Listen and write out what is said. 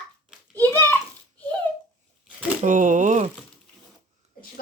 Yine. Oo.